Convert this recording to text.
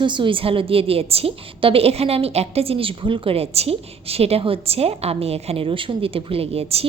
চুই ঝালও দিয়ে দিয়েছি। তবে এখানে আমি একটা জিনিস ভুল করেছি, সেটা হচ্ছে আমি এখানে রসুন দিতে ভুলে গিয়েছি।